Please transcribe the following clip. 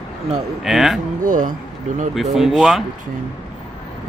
Na kuifungua, do not Kuifungua. Between.